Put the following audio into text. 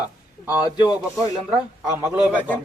ಆ ಅಜ್ಜಿ ಹೋಗ್ಬೇಕು, ಇಲ್ಲಾಂದ್ರ ಆ ಮಗಳು ಹೋಗ್ಬೇಕು.